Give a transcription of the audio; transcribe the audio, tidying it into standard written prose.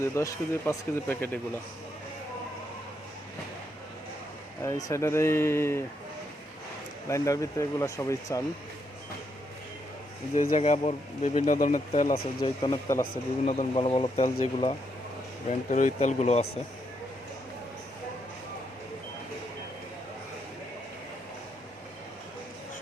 10 KG 5 KG packet এগুলো। এই সাইডের এই লাইনটার ভিতরে এগুলো সবই চাল। যে জায়গায় আবার বিভিন্ন ধরনের তেল আছে, জৈতনের তেল আছে, বিভিন্ন ধরনের ভালো ভালো তেল যেগুলো ব্র্যান্ডের ওই তেলগুলো আছে।